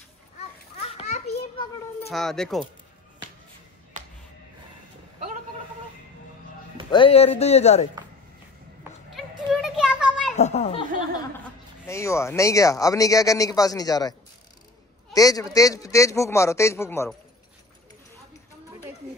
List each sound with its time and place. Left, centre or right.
0.7 s children playing: left
2.0 s speech: centre
6.9 s speech: centre
9.1 s children playing: centre
10.3 s a child's voice: left
11.9 s speech: centre
15.1 s speech: centre